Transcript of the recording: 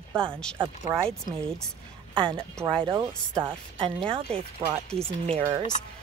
Bunch of bridesmaids and bridal stuff, and now they've brought these mirrors.